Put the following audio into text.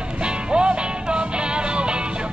What's the matter with you?